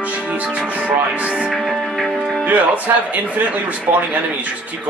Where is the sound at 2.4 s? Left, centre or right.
Right.